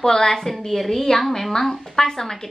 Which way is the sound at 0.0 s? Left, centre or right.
Centre.